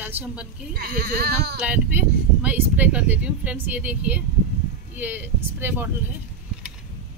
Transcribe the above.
Calcium बन के ये जो है ना प्लांट पे मैं स्प्रे कर देती हूँ। फ्रेंड्स ये देखिए, ये स्प्रे बॉटल है।